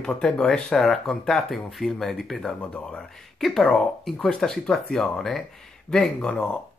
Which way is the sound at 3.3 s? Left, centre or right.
Centre.